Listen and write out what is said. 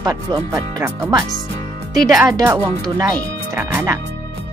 44 gram emas. Tidak ada uang tunai, terang Anang.